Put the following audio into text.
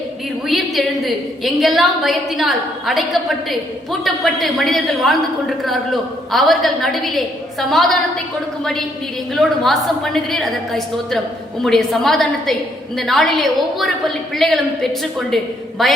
நீர் உயிர் தெழுந்து எங்கெல்லாம் பயத்தினால் அடைக்கப்பட்டு பூட்டப்பட்டு மனிதர்கள் வாழ்ந்து கொண்டிருக்கிறார்களோ அவர்கள் நடுவிலே சமாதானத்தை கொடுக்கும்படி நீர் எங்களோடு வாசம் பண்ணுகிறீர். அதற்காய் ஸ்தோத்திரம். உம்முடைய சமாதானத்தை இந்த நாளிலே ஒவ்வொரு பள்ளி பிள்ளைகளும் பெற்றுக்கொண்டு பய